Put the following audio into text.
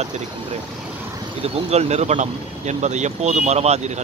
காத்திருக்கின்றேன். இது உங்கள் நிறுவனம் என்பதை எப்போது மறவாதீர்கள்.